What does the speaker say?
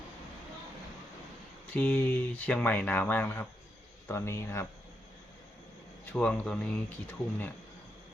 ที่เชียงใหม่หนาวมากนะครับ ตอนนี้นะครับ ช่วงตอนนี้กี่ทุ่มเนี่ย